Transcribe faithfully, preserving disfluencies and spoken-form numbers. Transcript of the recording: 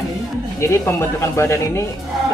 Jadi pembentukan badan ini.